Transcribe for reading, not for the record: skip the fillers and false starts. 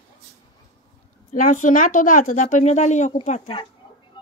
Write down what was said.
L-am sunat odată, dar pe mi-a dat linie ocupată.